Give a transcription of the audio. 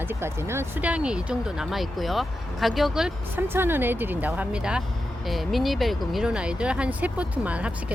아직까지는 수량이 이 정도 남아 있고요. 가격을 3,000원에 해드린다고 합니다. 예, 미니벨금 이런 아이들 한 세 포트만 합식해.